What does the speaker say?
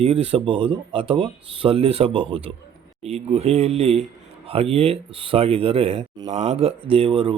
ತೀರಿಸಬಹುದು ಅಥವಾ ಸಲ್ಲಿಸಬಹುದು. ಈ ಗುಹೆಯಲ್ಲಿ ಹಾಗೆಯೇ ಸಾಗಿದರೆ ನಾಗದೇವರು.